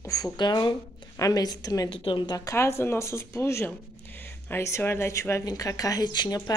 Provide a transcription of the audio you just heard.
O fogão, a mesa também do dono da casa, nossos bujão. Aí seu Arlete vai vir com a carretinha pra